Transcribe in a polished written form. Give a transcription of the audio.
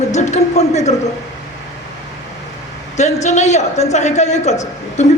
झटकन फोन पे करतो. त्यांचं नाही आहे, त्यांचं आहे का एकच तुम्ही.